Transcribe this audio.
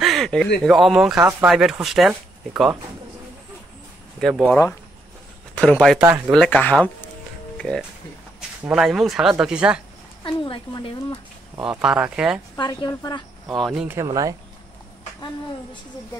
Eko omo wngkha private hostel eko. Hingke boro phwrwng pai ta, belai kaham. Hingke mwnai mung saka do kisa? Ani mung Rajkumar Debbarma. O, para khe? Para Kebel para. O, nini khe mwnai? Ani mung Biswajit.